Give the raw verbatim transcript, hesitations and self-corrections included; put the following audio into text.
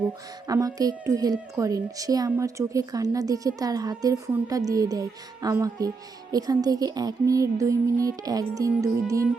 আমাকে একটু হেল্প করেন। সে আমার চোখে কান্না দেখে তার হাতের ফোনটা দিয়ে দেয় আমাকে। এখান থেকে এক মিনিট, দুই মিনিট, একদিন, দুই দিন।